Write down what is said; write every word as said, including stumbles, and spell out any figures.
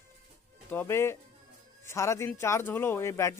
তবে সারাদিন চার্জ হলেও এই ব্যাটারি।